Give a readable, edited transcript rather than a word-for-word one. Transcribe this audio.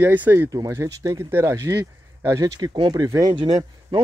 E é isso aí, turma. A gente tem que interagir, é a gente que compra e vende, né? Não.